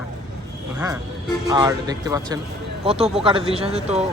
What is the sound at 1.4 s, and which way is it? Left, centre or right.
Speech, centre.